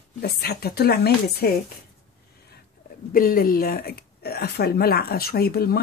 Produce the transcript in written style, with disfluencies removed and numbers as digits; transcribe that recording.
بس حتى طلع مالس هيك، بل قفل الملعقة شوي بالمي.